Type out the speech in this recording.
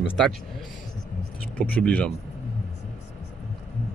Stać. Też poprzybliżam.